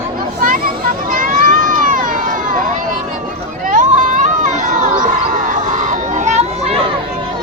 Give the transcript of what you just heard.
ಯಪ್ಪ, ನನ್ ಮಗನ.